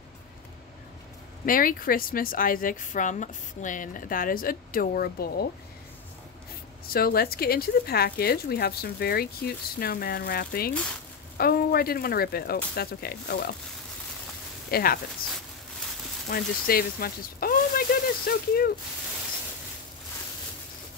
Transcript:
Merry Christmas, Isaac, from Flynn. That is adorable. So let's get into the package. We have some very cute snowman wrapping. Oh, I didn't want to rip it. Oh, that's okay. Oh well. It happens. Wanted to save as much as... Oh my goodness, so cute!